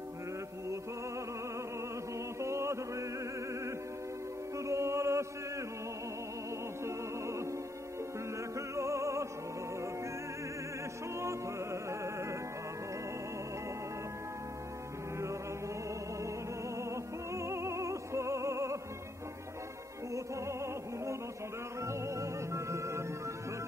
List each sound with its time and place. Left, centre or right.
2.4 s chant: right
4.6 s music: right
8.5 s music: right
11.1 s music: right
16.7 s music: right
20.1 s music: right